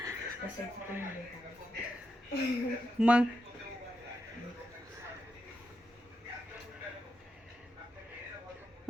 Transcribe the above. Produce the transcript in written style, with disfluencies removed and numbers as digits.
बसायचं पण व्हिडिओ काढायचा. मग.